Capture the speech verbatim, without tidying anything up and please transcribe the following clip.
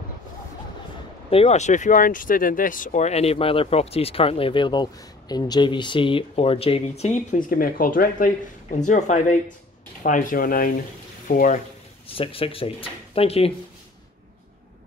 There you are. So if you are interested in this or any of my other properties currently available in J V C or J V T, please give me a call directly on zero five eight, five zero nine, four six six eight. Thank you.